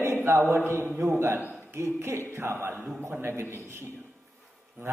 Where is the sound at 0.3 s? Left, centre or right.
Right.